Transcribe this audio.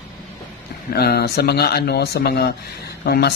Sa mga ano, sa mga mas